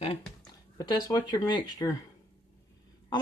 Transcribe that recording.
Okay, but that's what your mixture.